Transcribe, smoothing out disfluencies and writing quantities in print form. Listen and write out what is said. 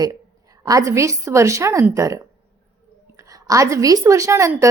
आज 20 वर्षानंतर.